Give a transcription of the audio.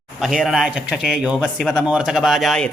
మహేరణాయ చక్షసే యో వశివతమోర్చకబాజాయ.